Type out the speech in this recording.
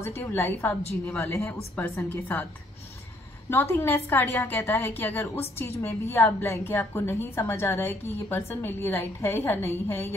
Positive life आप जीने वाले हैं उस पर्सन के साथ। नॉथिंगनेस कार्ड यहाँ कहता है कि अगर उस चीज में भी आप ब्लैंक है, आपको नहीं समझ आ रहा है कि ये पर्सन मेरे लिए राइट है या नहीं है,